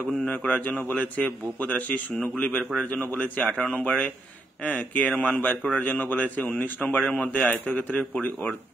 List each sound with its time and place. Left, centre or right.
0.3 s speech: left